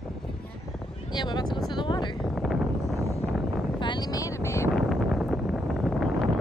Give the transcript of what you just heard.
Yeah, we're about to go to the water. Finally made it, babe.